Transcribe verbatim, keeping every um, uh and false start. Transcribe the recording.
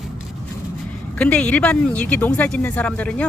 근데 일반 이렇게 농사 짓는 사람들은요.